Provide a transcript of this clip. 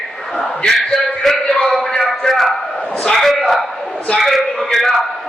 यांच्या चिरंजीवाला म्हणजे आमच्या सागरला, सागर दुर्गेला.